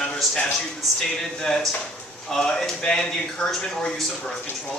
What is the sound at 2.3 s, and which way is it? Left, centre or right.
Speech, centre.